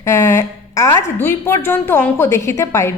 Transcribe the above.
আজ 2 পর্যন্ত অঙ্ক দেখিতে পাইবে।